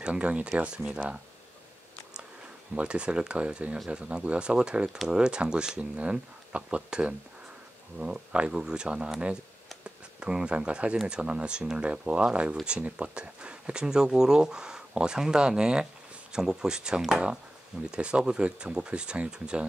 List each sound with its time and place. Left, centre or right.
0.0 s speech: right
2.7 s speech: right
10.2 s speech: centre